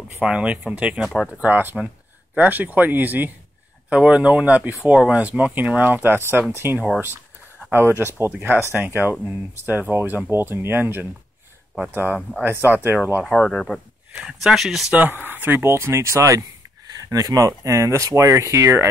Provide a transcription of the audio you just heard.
Finally, from taking apart the Craftsman. They're actually quite easy. If I would have known that before when I was monkeying around with that 17 horse, I would have just pulled the gas tank out instead of always unbolting the engine. But I thought they were a lot harder, but it's actually just 3 bolts on each side, and they come out. And this wire here, I